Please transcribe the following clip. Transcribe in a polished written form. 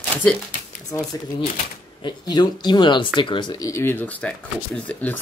That's it. That's all the stickers you need. And you don't even without the stickers, it really looks that cool. It looks.